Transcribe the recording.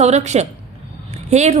संरक्षक हे.